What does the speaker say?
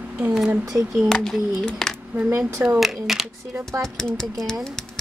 And I'm taking the Memento in Tuxedo Black ink again.